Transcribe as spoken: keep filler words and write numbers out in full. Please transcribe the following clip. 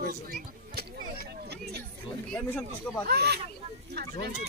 Admission किसको बाकी है?